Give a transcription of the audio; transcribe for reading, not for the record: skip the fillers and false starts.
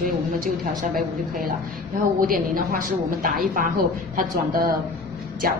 所以我们就调350就可以了。然后5.0的话，是我们打一发后它转的角。